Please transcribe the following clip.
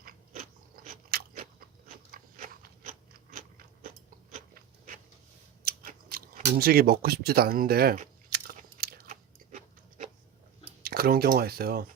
음식이 먹고 싶지도 않은데 그런 경우가 있어요.